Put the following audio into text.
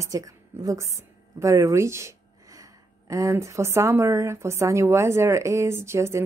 Looks very rich, and for summer, for sunny weather, is just